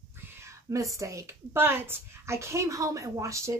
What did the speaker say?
Mistake. But I came home and washed it.